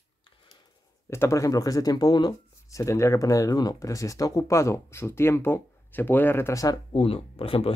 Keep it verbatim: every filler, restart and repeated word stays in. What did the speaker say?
Esta, por ejemplo, que es de tiempo uno, se tendría que poner el uno, pero si está ocupado su tiempo, se puede retrasar uno. Por ejemplo,